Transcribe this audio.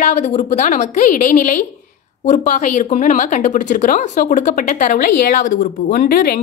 ஏழாவது உறுப்பு தான் நமக்கு இடைநிலை உறுப்பாக இருக்கும்னு நம்ம கண்டுபிடிச்சிருக்கிறோம். ஸோ கொடுக்கப்பட்ட தரவுல ஏழாவது உறுப்பு 1, 2,